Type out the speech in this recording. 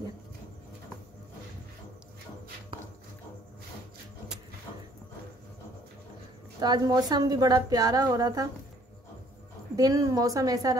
तो आज मौसम भी बड़ा प्यारा हो रहा था, दिन मौसम ऐसा।